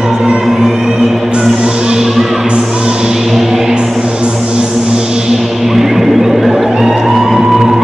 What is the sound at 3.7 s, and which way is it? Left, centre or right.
Music, right.